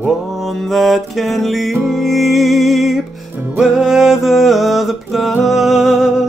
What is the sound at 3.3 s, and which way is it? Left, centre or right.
Music, right.